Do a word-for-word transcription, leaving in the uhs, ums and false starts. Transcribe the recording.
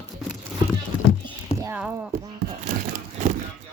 เดี๋ยวเอาออกมาก่อน